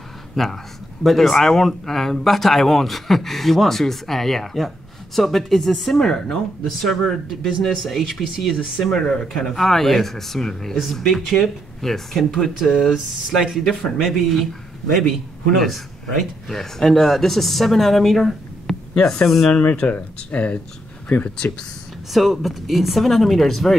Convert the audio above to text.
No. But I won't. But I won't. You won't? Choose. Yeah. Yeah. So, but it's a similar, no? The server business, HPC is a similar kind of, right? Yes, similar. Yes. It's a big chip. Yes. Can put slightly different. Maybe, who knows, right? Yes. And this is 7 nanometer? Yeah, 7 nanometer FinFET chips. So, but 7 nanometer is very